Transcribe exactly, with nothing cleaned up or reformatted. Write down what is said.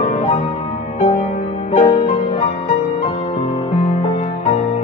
(no speech)